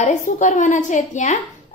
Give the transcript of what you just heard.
શું કરવાના છે? ત્યાં.